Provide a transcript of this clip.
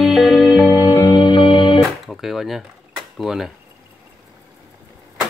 Ok các bác nhé. Tua này.